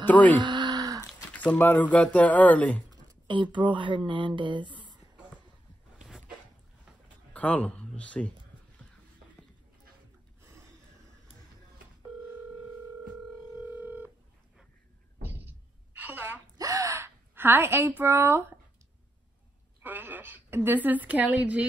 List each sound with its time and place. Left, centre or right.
0.0 s speech: centre
0.4 s a sound: right
1.4 s speech: left
3.5 s speech: right
7.3 s speech: centre
13.7 s telephone: right
15.2 s a sound: right
16.5 s gasp: right
17.4 s speech: right
19.8 s a woman's voice: right